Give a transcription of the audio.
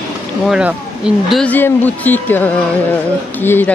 Voilà, une deuxième boutique qui est la